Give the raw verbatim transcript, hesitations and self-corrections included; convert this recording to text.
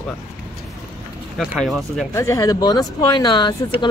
要开的话是这样。而且它的 bonus point 呢是这个。